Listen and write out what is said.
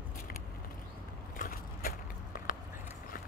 (no speech)